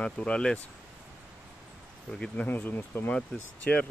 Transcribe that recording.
Naturaleza. Por aquí tenemos unos tomates cherry.